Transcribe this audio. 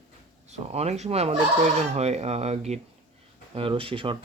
So অনেক সময় আমাদের প্রয়োজন হয় গিট রশ্মি শর্ট।